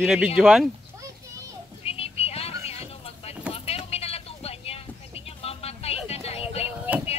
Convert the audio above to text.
Binibidyohan? CPR ni ano Magbanua. Pero minalatuba niya. Sabi niya, mamatay ka na. Iba yung CPR.